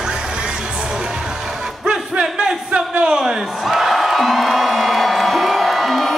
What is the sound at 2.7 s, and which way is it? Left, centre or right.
Music, centre.